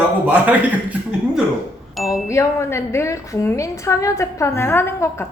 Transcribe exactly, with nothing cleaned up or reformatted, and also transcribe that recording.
라고 말하기가 좀 힘들어. 어, 우영우는 늘 국민 참여 재판을 하는 것 같다.